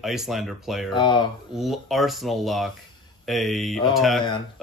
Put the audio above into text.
Icelander player, Arsenal lock, a attack. Man.